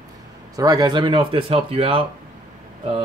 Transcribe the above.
So all right, guys, let me know if this helped you out.